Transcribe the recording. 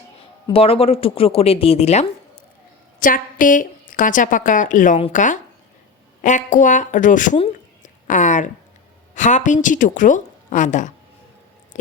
বড় বড় টুকরো করে দিয়ে দিলাম, 4টে কাঁচা পাকা লঙ্কা, 1 কোয়া রসুন আর হাফ ইঞ্চি টুকরো আদা।